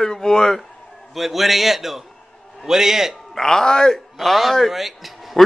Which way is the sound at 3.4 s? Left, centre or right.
Centre.